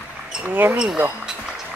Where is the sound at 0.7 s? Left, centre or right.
Centre.